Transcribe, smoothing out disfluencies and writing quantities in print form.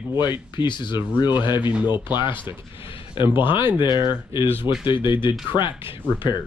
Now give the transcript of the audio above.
White pieces of real heavy mill plastic. And behind there is what they did crack repairs.